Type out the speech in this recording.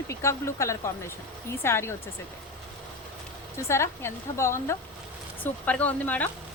Peacock blue colour combination ఈ శారీ వచ్చేసి. చూసారా ఎంత బాగుందో? సూపర్గా ఉంది మేడం.